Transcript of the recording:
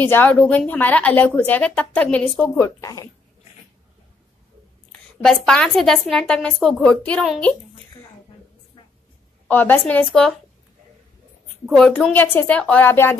जाए और रोगन भी हमारा अलग हो जाएगा, तब तक मैंने इसको घोटना है। बस 5 से 10 मिनट तक मैं इसको घोटती रहूंगी और बस मैंने इसको घोट लूंगी अच्छे से। और आप यहाँ।